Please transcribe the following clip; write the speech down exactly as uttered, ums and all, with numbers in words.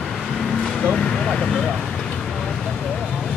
Đúng, đúng rồi, trăm rưỡi rồi.